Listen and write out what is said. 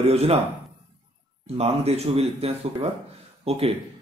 परियोजना मांगदेछू भी लिखते हैं इसको कई बार। ओके।